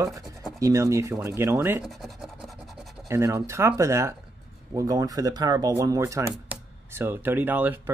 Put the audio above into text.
Email me if you want to get on it. And then on top of that, we're going for the Powerball one more time. So $30 per